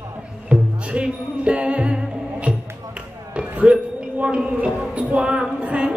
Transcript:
ชิงแดง เพื่อทวง ความแค้